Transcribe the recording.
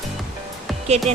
কেটে।